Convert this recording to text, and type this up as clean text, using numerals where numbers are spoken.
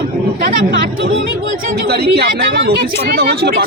দাদা, পার্থ ভৌমিক বলছেন যে উনি বিনয় তামাংকে চেনেন না।